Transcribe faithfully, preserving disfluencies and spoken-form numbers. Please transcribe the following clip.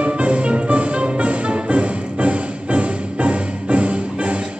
(no speech)